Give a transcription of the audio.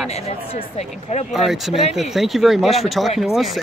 And it's just like incredible. All right, Samantha, thank you very much for talking to us.